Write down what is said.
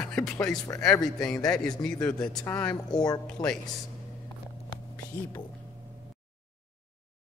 And place for everything. That is neither the time or place. People.